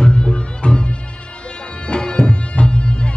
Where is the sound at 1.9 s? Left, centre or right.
Left.